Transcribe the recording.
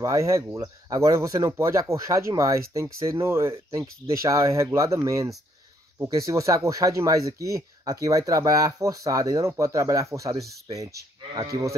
Vai e regula. Agora você não pode acochar demais, tem que deixar regulada menos. Porque se você acochar demais aqui, aqui vai trabalhar forçado. Ainda não pode trabalhar forçado esses pentes. Aqui você